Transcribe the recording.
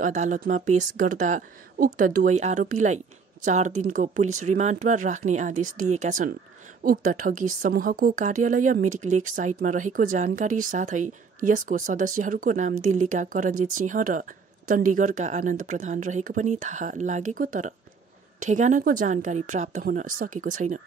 अदालतमा पेश गर्दा उक्त दुवै आरोपीलाई 4 दिनको पुलिस रिमान्डमा राख्ने आदेश दिएका छन्। उक्त ठगी समूहको कार्यालय मिरिक लेक साइटमा रहेको जानकारी साथै यसको सदस्यहरूको नाम दिल्लीका करणजित सिंह र चण्डीगढका आनन्द प्रधान रहेको पनि थाहा लागेको, तर ठेगानाको जानकारी प्राप्त हुन सकेको छैन।